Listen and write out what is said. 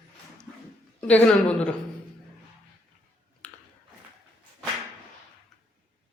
দেখে নেন বন্ধুরা।